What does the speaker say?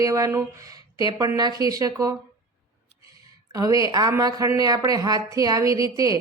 લેવાનું તે પણ નાખી શકો. હવે આ માખણને આપણે હાથથી આવી રીતે.